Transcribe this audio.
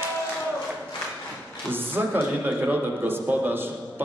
Z Zakalinek rodem gospodarz.